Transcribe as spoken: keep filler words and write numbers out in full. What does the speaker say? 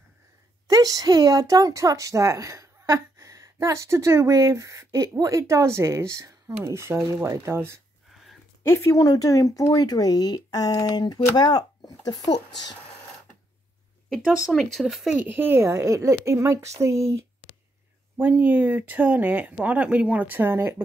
This here, don't touch that. That's to do with it. What it does is, let me show you what it does. If you want to do embroidery and without the foot, it does something to the feet here. It, it makes the, when you turn it, but I don't really want to turn it.